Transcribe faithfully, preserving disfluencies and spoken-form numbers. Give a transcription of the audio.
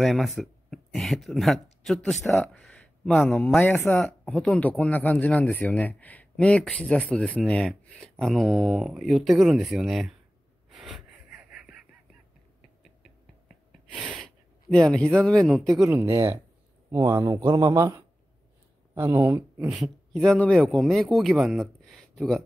ざいます。えっと、まあ、ちょっとした、まあ、あの、毎朝、ほとんどこんな感じなんですよね。メイクしだすとですね、あの、寄ってくるんですよね。で、あの、膝の上に乗ってくるんで、もうあの、このまま、あの、膝の上をこう、メイク置き場になって、というか、